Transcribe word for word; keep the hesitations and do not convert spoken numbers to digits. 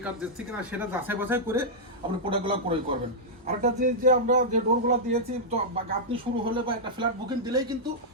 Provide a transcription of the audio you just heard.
কাজ দিচ্ছি কিনা সেটা যাচাই বাছাই করে আপনি প্রোডাক্টগুলো ক্রয় করবেন। আরেকটা যে যে আমরা যে ডোরগুলো দিয়েছি, তো বা গাঁথনি শুরু হলে বা একটা ফ্ল্যাট বুকিং দিলেই কিন্তু।